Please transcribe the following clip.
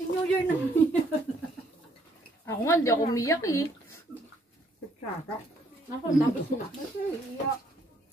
New Year na. Ako nga, hindi ako umiyak eh. Kutsara. Ako, tapos na. Iyak.